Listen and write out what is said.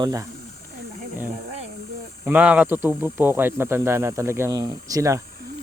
Lola. Ayan. Ang mga katutubo po, kahit matanda na talagang sila.